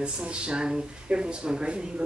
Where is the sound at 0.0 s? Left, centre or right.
Right.